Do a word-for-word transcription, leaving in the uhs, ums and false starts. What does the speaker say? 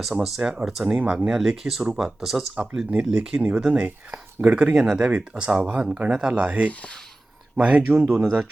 समस्या, अडचणी, मागण्या लेखी स्वरूपात तसंच आपली नि लेखी निवेदने गडकरी यांना द्यावीत, असं आवाहन करण्यात आलं आहे. माहे जून दोन हजार.